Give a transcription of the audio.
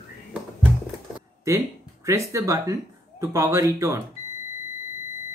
Then press the button to power it on.